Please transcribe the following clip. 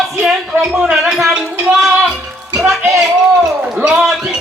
เสียงปรบมือหน่อยนะครับรอพระเอก รอที่